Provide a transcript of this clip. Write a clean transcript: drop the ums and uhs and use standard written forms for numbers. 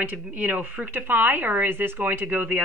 To, you know, fructify, or is this going to go the